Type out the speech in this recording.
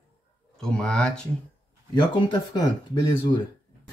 Tomate. E olha como tá ficando, que belezura.